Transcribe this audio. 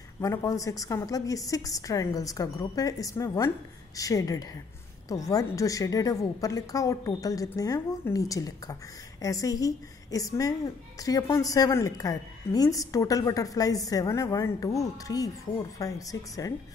1/6 का मतलब ये 6 ट्रायंगल्स का ग्रुप है, इसमें 1 शेडेड है, तो 1 जो शेडेड है वो ऊपर लिखा और टोटल जितने हैं वो नीचे लिखा। ऐसे ही इसमें 3/7 लिखा है, means total butterflies 7 है, 1 2 3 4 5 6 एंड।